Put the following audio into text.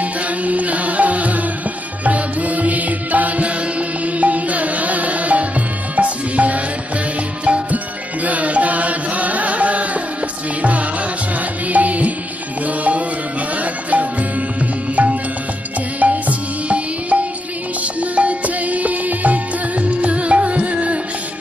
Chaitanya Prabhu Nityananda Shri Advaita Gadadhar Srivasadi Gaur Bhakta Vrinda. Jai Shri Krishna Chaitanya.